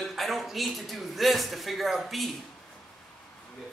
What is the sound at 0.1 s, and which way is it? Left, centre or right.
A man's voice, centre.